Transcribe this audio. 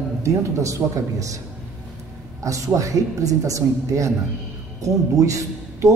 Dentro da sua cabeça. A sua representação interna conduz